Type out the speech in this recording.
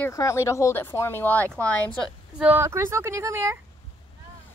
Here currently to hold it for me while I climb. So Crystal, can you come here?